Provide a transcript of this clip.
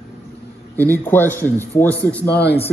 Any questions? 469-6.